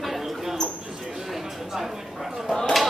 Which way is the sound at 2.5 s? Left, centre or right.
Centre.